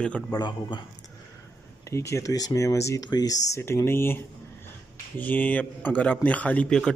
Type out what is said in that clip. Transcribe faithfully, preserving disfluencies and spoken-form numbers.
Packet बड़ा होगा। ठीक है, तो इसमें मज़ीद कोई सेटिंग नहीं है। ये अगर आपने खाली पैकेट।